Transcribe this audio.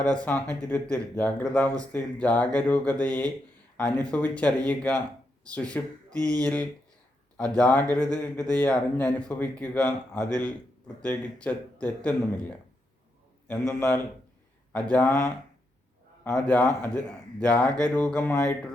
സാഹചര്യത്തിൽ ജാഗ്രതാവസ്ഥയിൽ ജാഗരൂകതയെ അനുഭവിച്ചറിയുക, സുഷുപ്തിയിൽ അജാഗരൂകതയെ അറിഞ്ഞനുഭവിക്കുക, അതിൽ പ്രത്യേകിച്ച് തെറ്റൊന്നുമില്ല. എന്തെന്നാൽ ജാഗരൂകമായിട്ടുള്ള.